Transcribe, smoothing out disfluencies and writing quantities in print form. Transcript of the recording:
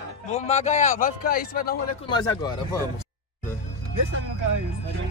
Vamos ganhar, vai ficar aí, você vai dar um rolê com nós agora, vamos. Deixa no carro aí.